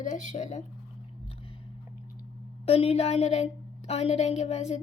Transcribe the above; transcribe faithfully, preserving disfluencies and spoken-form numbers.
Şöyle. Önüyle aynı renk aynı renge benzedi.